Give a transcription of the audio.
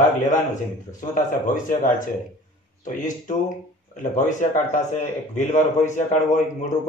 ભાગ લેવાનો છે મિત્રો. શું થશે? ભવિષ્યકાળ છે, તો is two એટલે ભવિષ્યકાળ થશે. એક વિલવાળું ભવિષ્યકાળ હોય મૂળ રૂપ.